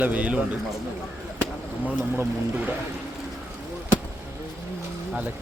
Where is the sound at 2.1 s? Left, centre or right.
Right.